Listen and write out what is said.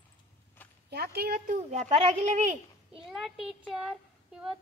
ಯಾಕೆ ಇವತ್ತು ವ್ಯಾಪಾರ ಆಗಿಲ್ಲವೇ? ಇಲ್ಲ ಟೀಚರ್, ಇವತ್ತು.